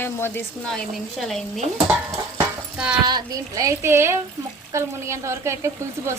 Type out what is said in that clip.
మూత తీసుకున్నాం, 5 నిమిషాలు అయింది. ఇంకా దీంట్లో అయితే ముక్కలు మునిగేంత వరకు అయితే పులుసు.